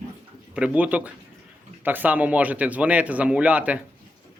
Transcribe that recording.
Прибуток. Так само можете дзвонити, замовляти.